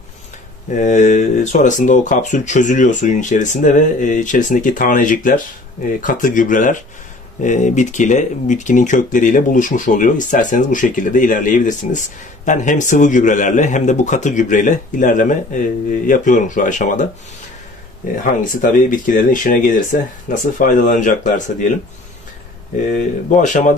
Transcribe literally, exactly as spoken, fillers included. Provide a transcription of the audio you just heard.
E, sonrasında o kapsül çözülüyor suyun içerisinde ve e, içerisindeki tanecikler, e, katı gübreler e, bitkiyle, bitkinin kökleriyle buluşmuş oluyor. İsterseniz bu şekilde de ilerleyebilirsiniz. Ben hem sıvı gübrelerle hem de bu katı gübreyle ilerleme e, yapıyorum şu aşamada. E, hangisi tabii bitkilerin işine gelirse, nasıl faydalanacaklarsa diyelim. E, bu aşamada